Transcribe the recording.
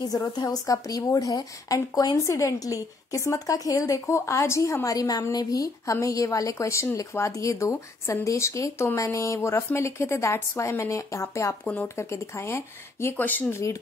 की जरूरत है, उसका प्री बोर्ड है। एंड कोइंसिडेंटली किस्मत का खेल देखो, आज ही हमारी मैम ने भी हमें ये वाले क्वेश्चन लिखवा दिए दो संदेश के, तो मैंने वो रफ में लिखे थे, that's why मैंने यहाँ पे आपको नोट करके दिखाए हैं। ये क्वेश्चन रीड।